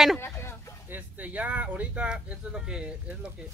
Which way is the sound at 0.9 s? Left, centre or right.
Centre.